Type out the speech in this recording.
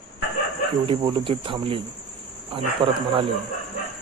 एवढी बोलून ती थांबली आणि परत म्हणाले.